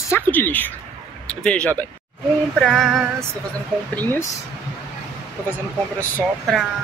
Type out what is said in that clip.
Saco de lixo. Veja bem. Compras, tô fazendo comprinhas. Tô fazendo compras só pra...